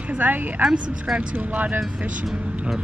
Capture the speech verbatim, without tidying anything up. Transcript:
Because I, I'm subscribed to a lot of fishing.